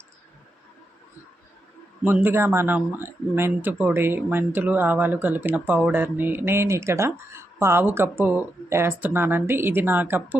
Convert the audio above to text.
ముందుగా మనం మెంతు పొడి, మెంతులు ఆవాలు కలిపిన పౌడర్ని నేను ఇక్కడ పావు కప్పు వేస్తున్నానండి. ఇది నా కప్పు.